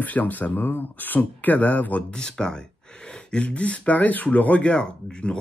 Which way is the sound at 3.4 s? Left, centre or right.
Left.